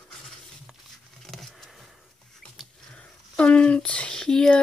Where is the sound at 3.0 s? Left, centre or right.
Left.